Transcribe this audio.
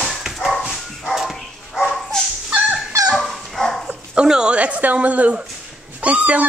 Oh no, that's Thelma Lou. That's Thelma.